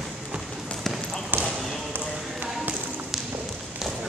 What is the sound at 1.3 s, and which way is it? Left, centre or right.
Basketball bounce, right.